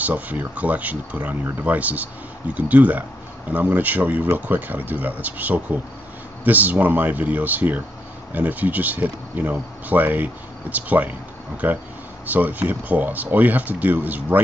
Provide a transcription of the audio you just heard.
Yourself for your collection to put on your devices, you can do that. And I'm going to show you real quick how to do that. That's so cool. This is one of my videos here, and if you just hit, play, it's playing. Okay, so if you hit pause, all you have to do is right